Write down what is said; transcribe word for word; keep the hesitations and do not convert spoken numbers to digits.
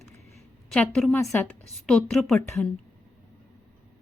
चातुर्मासात स्तोत्रपठण.